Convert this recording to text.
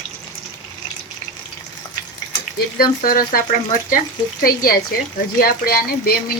એકદમ સરસ આપણા મરચાં કૂક થઈ ગયા છે. હજી આપણે આને 2 મિનિટ.